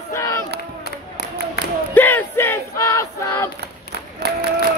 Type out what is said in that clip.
This is awesome!